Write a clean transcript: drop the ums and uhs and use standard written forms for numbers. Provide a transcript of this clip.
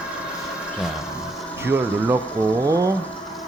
자, dual 눌렀고.